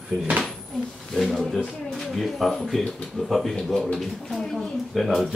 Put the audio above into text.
Finish. Then I'll just give, okay, the puppy can go out already. Then I'll